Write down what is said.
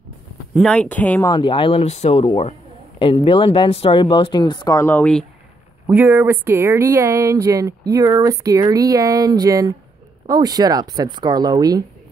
Night came on the island of Sodor, and Bill and Ben started boasting to Skarloey, "You're a scaredy engine, you're a scaredy engine." "Oh, shut up," said Skarloey.